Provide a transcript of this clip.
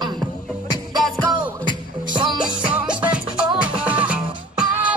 That's gold. Show me some respect. Oh, I.